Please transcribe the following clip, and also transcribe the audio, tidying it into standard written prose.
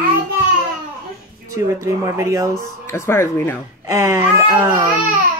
2 or 3 more videos. As far as we know. And